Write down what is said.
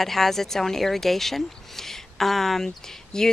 It has its own irrigation.